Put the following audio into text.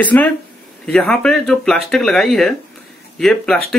इसमें यहाँ पे जो प्लास्टिक लगाई है, ये प्लास्टिक।